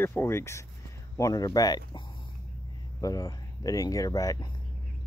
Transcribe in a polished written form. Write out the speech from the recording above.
Or 4 weeks, wanted her back, but they didn't get her back.